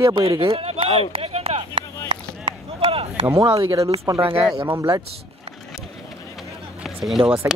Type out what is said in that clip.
போயிருக்கு. மூணாவது விக்கெட்டை லூஸ் பண்ணுறாங்க MM Bloods. Second over.